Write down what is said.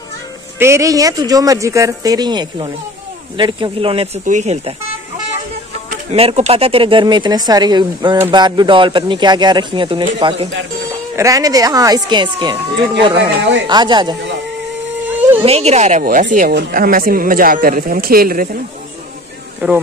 तेरे ही हैं, तू जो मर्जी कर, तेरे ही हैं खिलौने। लड़कियों के खिलौने से तू ही खेलता है। मेरे को पता है तेरे घर में इतने सारे बारबी डॉल, पता नहीं क्या क्या रखी है तूने छुपा के। रहने दे। हाँ इसके हैं, इसके हैं, झूठ बोल रहा हूँ। आजा आजा, नहीं गिरा रहा है वो, ऐसे ही है वो, हम ऐसे मजाक कर रहे थे, हम खेल रहे थे ना। रो।